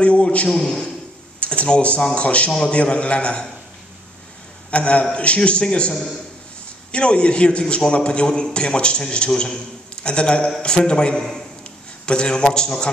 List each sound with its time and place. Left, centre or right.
0.0 s a man's voice: left
0.5 s a man's voice: centre
1.4 s a man's voice: left
4.6 s a man's voice: left